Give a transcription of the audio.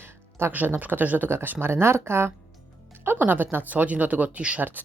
Także na przykład też do tego jakaś marynarka, albo nawet na co dzień do tego t-shirt.